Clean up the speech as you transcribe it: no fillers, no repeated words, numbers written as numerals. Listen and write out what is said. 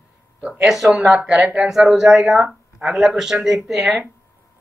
तो S Somnath correct answer हो जाएगा। अगला क्वेश्चन देखते हैं।